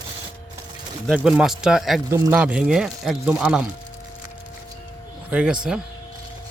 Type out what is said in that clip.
দেখবেন মাছটা একদম না ভেঙে একদম আনাম হয়ে গেছে।